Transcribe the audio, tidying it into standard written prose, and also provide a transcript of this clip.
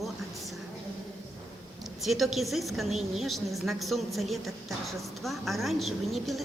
Отца. Цветок изысканный и нежный, знак солнца, лета, торжества, оранжевый не.